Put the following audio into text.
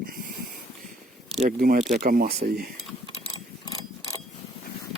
Як думаєте, яка маса її?